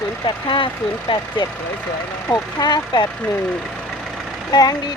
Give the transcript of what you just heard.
085 087 6581 แรงดี